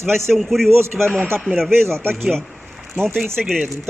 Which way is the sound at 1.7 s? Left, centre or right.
Right.